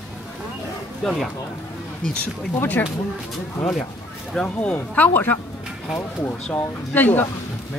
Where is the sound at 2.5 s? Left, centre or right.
Left.